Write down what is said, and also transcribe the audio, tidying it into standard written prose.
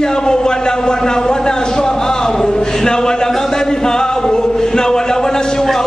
Yapvo wala wana wanashe hawo, na wala mabani hawo, na wala wanashe wawo,